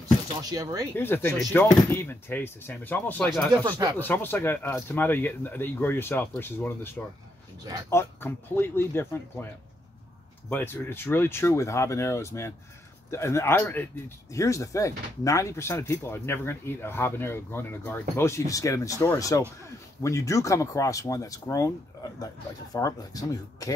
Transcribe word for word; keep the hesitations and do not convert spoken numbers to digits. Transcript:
That's all she ever ate. So Here's the thing: they she- don't even taste the same. It's almost like a, it's a different pepper. a, It's almost like a, a tomato you get in, that you grow yourself versus one in the store. Exactly. A completely different plant. But it's it's really true with habaneros, man. And I it, it, here's the thing: ninety percent of people are never gonna eat a habanero grown in a garden. Most of you just get them in stores. So when you do come across one that's grown, uh, like, like a farm, like somebody who cares.